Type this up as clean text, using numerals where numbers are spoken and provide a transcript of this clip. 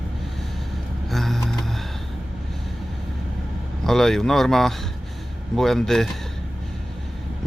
Oleju norma, błędy.